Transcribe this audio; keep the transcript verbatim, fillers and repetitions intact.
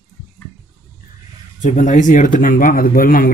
So இப்போ இந்த IC எடுத்துட்டு நண்பா, அதுக்கு பதிலாக நமக்கு.